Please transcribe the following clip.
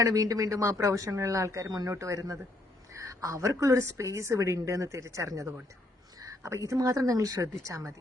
വീണ്ടും വീണ്ടും ആ പ്രൊഫഷനിലുള്ള ആൾക്കാർ മുന്നോട്ട് വരുന്നത് അവർക്കുള്ളൊരു സ്പേസ് ഇവിടെ ഉണ്ടെന്ന് തിരിച്ചറിഞ്ഞതുകൊണ്ട്. അപ്പം ഇത് മാത്രം നിങ്ങൾ ശ്രദ്ധിച്ചാൽ മതി.